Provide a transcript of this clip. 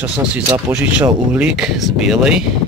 Čo som si zapožičal uhlík z bielej.